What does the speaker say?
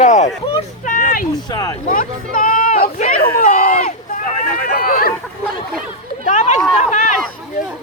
Puszczaj! Puszczaj! Mocno! Dawaj, dawaj, dawaj! Dawać, dawać!